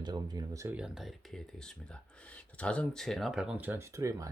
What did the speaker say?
전자가 움직이는 것에 의한다 이렇게 되어 있습니다. 자성체나 발광체는 희토류에